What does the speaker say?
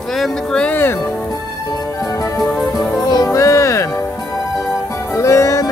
Land the Grand. Oh man. Land.